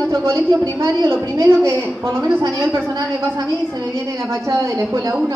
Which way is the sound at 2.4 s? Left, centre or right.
Right.